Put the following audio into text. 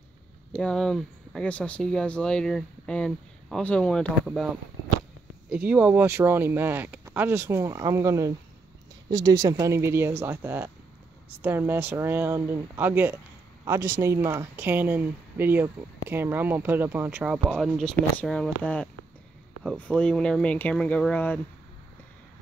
Yeah, I guess I'll see you guys later. And I also want to talk about, if you all watch Ronnie Mac, I'm going to just do some funny videos like that. Sit there and mess around, and I just need my Canon video camera. I'm going to put it up on a tripod and just mess around with that. Hopefully, whenever me and Cameron go ride.